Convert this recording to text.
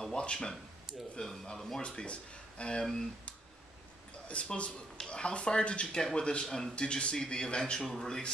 Watchmen film, Alan Moore's piece. I suppose, how far did you get with it, and did you see the eventual release?